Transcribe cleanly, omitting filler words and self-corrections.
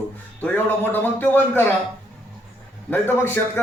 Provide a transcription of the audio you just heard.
तो एवढा मोठा, मग तो बंद करा, नाही तर मग शेतकरी.